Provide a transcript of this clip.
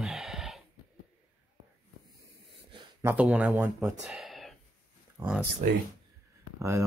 Not the one I want, but honestly, I